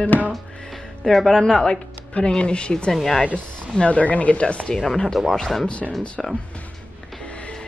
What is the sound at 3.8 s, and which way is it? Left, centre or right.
Speech, left.